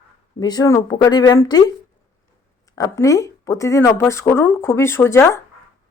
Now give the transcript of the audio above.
ভীষণ উপকারী ব্যায়ামটি, আপনি প্রতিদিন অভ্যাস করুন, খুবই সোজা।